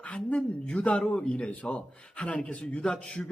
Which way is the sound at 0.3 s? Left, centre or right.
Left.